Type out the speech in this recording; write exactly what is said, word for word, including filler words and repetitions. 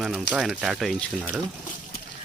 అభిమానంతో ఆయన టాటూ వేయించుకున్నాడు.